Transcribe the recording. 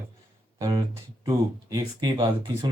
তারপর two x cube আর কিছু।